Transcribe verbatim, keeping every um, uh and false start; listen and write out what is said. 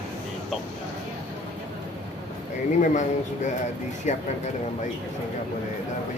Di top. Ini memang sudah disiapkan dengan baik sehingga boleh dalam.